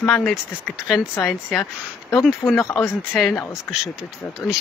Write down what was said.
Mangels, des Getrenntseins, ja, irgendwo noch aus den Zellen ausgeschüttet wird. Und ich